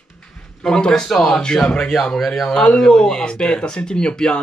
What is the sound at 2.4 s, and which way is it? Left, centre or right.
Speech, centre.